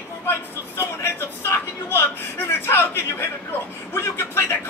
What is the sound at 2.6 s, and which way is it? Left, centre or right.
Speech, left.